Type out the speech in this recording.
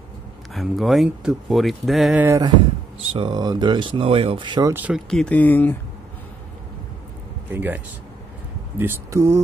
I'm going to put it there so there is no way of short circuiting. Okay guys, these two